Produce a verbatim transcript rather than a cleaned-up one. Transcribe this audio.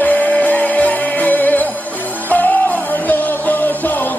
Oh, our love was on.